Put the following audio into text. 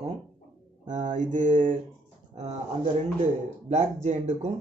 இது அந்த ரெண்டு பிளாக் ஜெயண்ட்டுக்கும்.